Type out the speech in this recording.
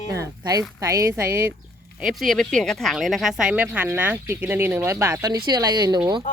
ไซส์ FC ไปเปลี่ยนกระถางเลยนะคะ ไซส์แม่พันธุ์นะปีกกินรี100 บาทตอนนี้ชื่ออะไรเอ่ยหนู